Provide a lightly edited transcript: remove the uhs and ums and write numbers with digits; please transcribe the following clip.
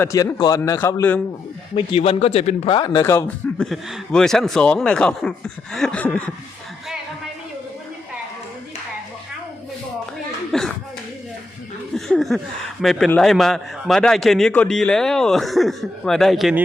ถียรก่อนนะครับเรื่องไม่กี่วันก็จะเป็นพระนะครับ เวอร์ชั่น2นะครับ แม่ทำไมไม่อยู่ถึงวันที่8อยู่วันที่8บอกเอ้าไม่บอกนี่เขาอย่างนี้เลย ไม่เป็นไรมาได้แค่นี้ก็ดีแล้ว มาได้แค่นี้